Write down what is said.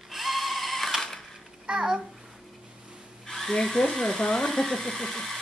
Uh-oh. Merry Christmas, huh?